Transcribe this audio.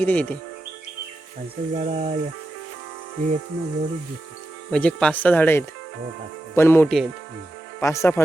किती इथे? फणसाची झाडं एक ना जोडीच दिसतात. म्हणजे एक पाच सहा झाडं आहेत. हो, पाच. पण मोठी आहेत. पाच सहा.